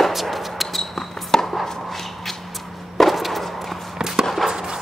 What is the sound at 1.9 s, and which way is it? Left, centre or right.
Shuffle, centre.